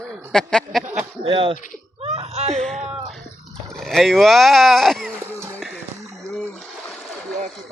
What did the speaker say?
Yeah. Aiwa.